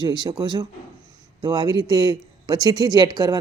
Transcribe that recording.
જોઈ શકો છો. તો આવી રીતે પછીથી જ એડ કરવા.